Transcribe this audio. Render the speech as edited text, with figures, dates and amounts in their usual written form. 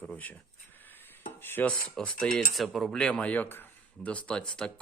Короче. Сейчас остається проблема, як достати.